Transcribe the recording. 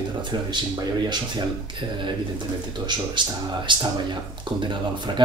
Internacional y sin mayoría social, evidentemente todo eso estaba ya condenado al fracaso.